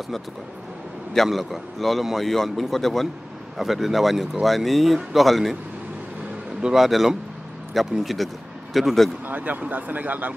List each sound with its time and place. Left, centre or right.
1.1 s speech: centre
6.6 s speech: centre
9.3 s speech: right